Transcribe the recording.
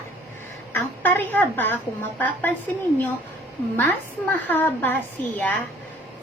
Ang parihaba, kung mapapansin ninyo, mas mahaba siya.